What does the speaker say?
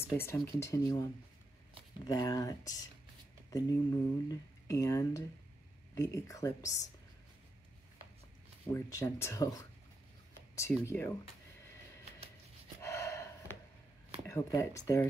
Space-time continuum that the new moon and the eclipse were gentle to you. I hope that there